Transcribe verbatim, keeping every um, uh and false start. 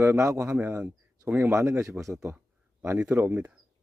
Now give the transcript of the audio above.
나고 하면 송이가 많은가 싶어서 또 많이 들어옵니다.